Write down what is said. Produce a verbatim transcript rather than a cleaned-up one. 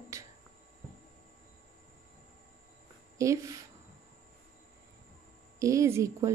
If A is equal